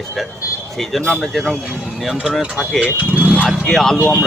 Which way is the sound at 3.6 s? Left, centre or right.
Centre.